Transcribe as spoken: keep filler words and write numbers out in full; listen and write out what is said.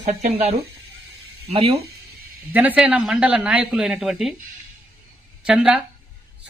సత్యం గారు మరియు జనసేన మండల నాయకులు అయినటువంటి చంద్ర.